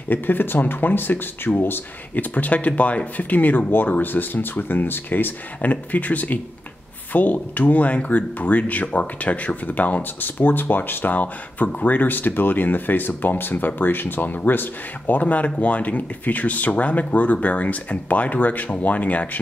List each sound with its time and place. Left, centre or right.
0.1 s speech: left
2.3 s speech: left